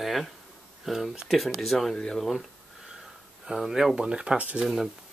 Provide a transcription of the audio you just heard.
There. It's a different design to the other one. The old one, the capacitor's in the